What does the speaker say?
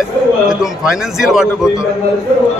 तिथून फायनान्शियल वाटप होतं.